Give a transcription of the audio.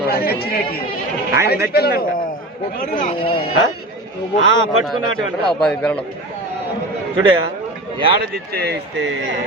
ఆయన నచ్చిందంట. పట్టుకున్నట్టు. 10 పిల్లలు. చూడే ఏడదిచ్చే ఇస్తే.